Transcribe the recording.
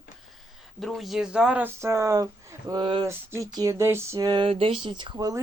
Друзі, зараз скільки десь 10 хвилин.